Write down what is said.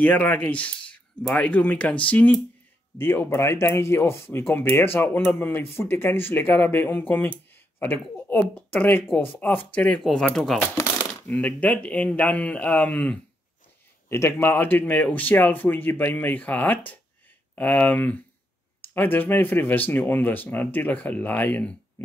Raak is waar ek hom nie kan sien nie. Die ou braaitangetjie of die kombers daar onder by my voet, ek kan nie so lekker daarby omkom nie. Wat ek optrek of aftrek of wat ook al. En ek dit en dan het ek maar altyd my ou selfoontjie by my gehad. Dis my vir die wis en die onwis, maar natuurlik gelaai en